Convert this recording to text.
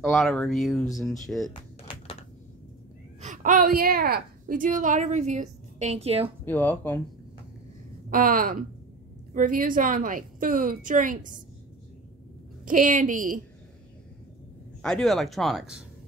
A lot of reviews and shit. Oh, yeah. We do a lot of reviews. Thank you. You're welcome. Reviews on, like, food, drinks, candy. I do electronics.